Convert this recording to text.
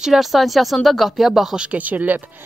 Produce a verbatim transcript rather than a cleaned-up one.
İşçilər stansiyasında qapıya baxış keçirilib.